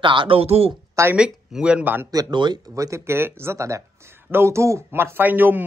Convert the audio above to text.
Cả đầu thu, tay mic nguyên bản tuyệt đối với thiết kế rất là đẹp. Đầu thu mặt phay nhôm.